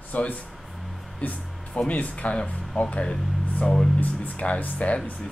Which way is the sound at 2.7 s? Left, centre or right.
Left.